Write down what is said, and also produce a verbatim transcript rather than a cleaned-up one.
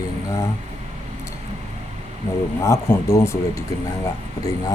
ငါးကျွန်တော်တို့ငါးခွန်သုံးဆိုတဲ့ဒီဂဏန်းကပဒိန်ငါး။